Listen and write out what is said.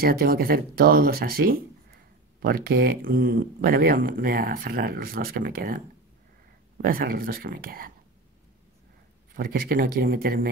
Ya tengo que hacer todos así, porque, bueno, voy a cerrar los dos que me quedan. Voy a cerrar los dos que me quedan. Porque es que no quiero meterme.